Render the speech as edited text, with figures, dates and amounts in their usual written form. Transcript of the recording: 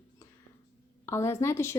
Але знаєте, що